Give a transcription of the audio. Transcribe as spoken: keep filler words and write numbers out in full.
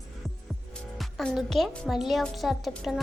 అందుకే మళ్ళీ ఒకసారి చెప్తున్నా.